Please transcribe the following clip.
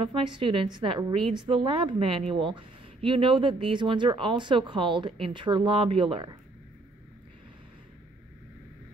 Of my students that reads the lab manual, you know that these ones are also called interlobular.